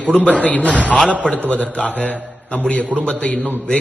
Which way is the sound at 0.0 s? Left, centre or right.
Left.